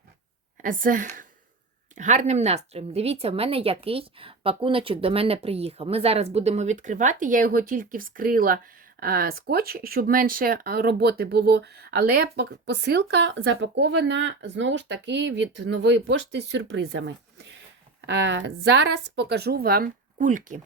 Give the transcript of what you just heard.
З гарним настроєм. Дивіться, в мене який пакуночок до мене приїхав. Ми зараз будемо відкривати. Я його тільки вскрила скотч, щоб менше роботи було. Але посилка запакована знову ж таки від Нової пошти з сюрпризами. Зараз покажу вам кульки.